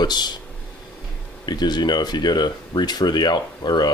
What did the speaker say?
Because, you know, if you go to reach for the out or